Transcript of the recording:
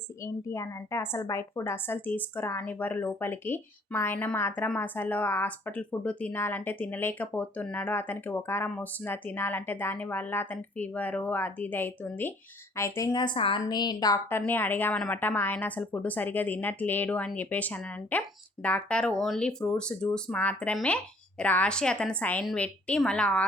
ఏంటి అని అంటే అసలు బయట ఫుడ్ అస్సలు తీసుకురానివ్వరు లోపలికి. మా ఆయన మాత్రం అసలు హాస్పిటల్ ఫుడ్ తినాలంటే తినలేకపోతున్నాడు. అతనికి ఒకారం వస్తుంది అది తినాలంటే, దానివల్ల అతనికి ఫీవరు అది ఇది అవుతుంది. అయితే ఇంకా సార్ని డాక్టర్ని అడిగామన్నమాట, మా ఆయన అసలు ఫుడ్ సరిగ్గా తినట్లేడు అని చెప్పేసి అని అంటే doctor only fruits juice మాత్రమే రాసి అతను సైన్ పెట్టి మళ్ళీ.